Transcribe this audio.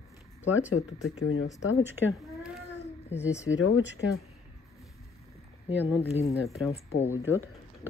Платье, вот тут такие у него вставочки. Здесь веревочки. И оно длинное, прям в пол идет.